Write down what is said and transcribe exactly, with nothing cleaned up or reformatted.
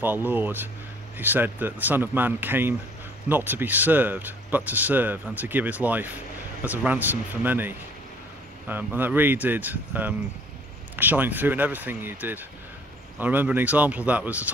Our Lord, who said that the Son of Man came not to be served, but to serve and to give his life as a ransom for many. Um, and that really did um, shine through in everything you did. I remember an example of that was the